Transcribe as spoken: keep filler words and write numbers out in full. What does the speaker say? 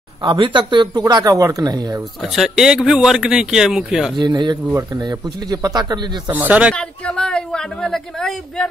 अभी तक तो एक टुकड़ा का वर्क नहीं है उसका। अच्छा, एक भी वर्क नहीं किया है मुखिया जी? नहीं, एक भी वर्क नहीं है। पूछ लीजिए, पता कर लीजिए समाज। सड़क। काज केलै वार्ड में, लेकिन एहि बेर।